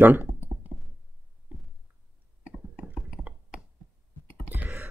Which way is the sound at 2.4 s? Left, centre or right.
Right.